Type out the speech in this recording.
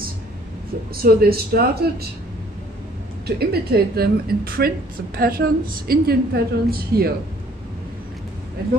So they started to imitate them and print the patterns, Indian patterns here. And